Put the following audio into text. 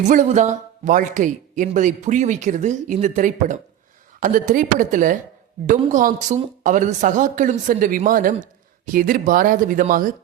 இவ்வளவுதான் வாழ்க்கை என்பதை புரிய வைக்கிறது இந்த திரைப்படம். அந்த திரைப்படத்தில் டொம் ஹாங்க்ஸும் அவரது சகாக்களும் சென்ற விமானம் எதிர்பாராத விதமாக